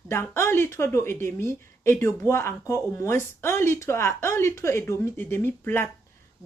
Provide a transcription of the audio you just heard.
dans 1 litre d'eau et demi et de boire encore au moins 1 litre à 1 litre et demi plat.